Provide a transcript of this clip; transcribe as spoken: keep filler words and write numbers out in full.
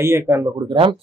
ஐ ஐக்கானில் கொடுக்குறேன்.